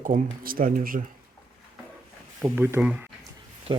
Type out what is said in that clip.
Такому стані вже побитому.